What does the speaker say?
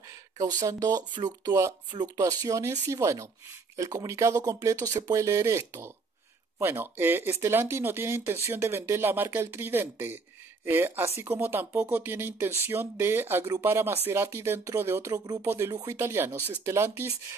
causando fluctuaciones y bueno, el comunicado completo se puede leer esto. Bueno, Stellantis no tiene intención de vender la marca del Tridente, así como tampoco tiene intención de agrupar a Maserati dentro de otro grupo de lujo italianos. Stellantis